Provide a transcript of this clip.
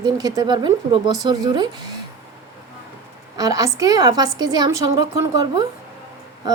দিন খেতে পারবেন পুরো বছর জুড়ে। আর আজকে 5 কেজি আম সংরক্ষণ করব।